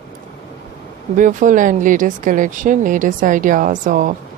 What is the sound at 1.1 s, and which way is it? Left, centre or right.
Speech, right.